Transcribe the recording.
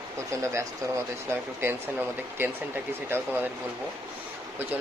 প্রচণ্ড ব্যস্তর মধ্যে ছিলাম, একটু টেনশনের মধ্যে। টেনশনটা কি সেটাও তোমাদের বলবো। প্রচণ্ড।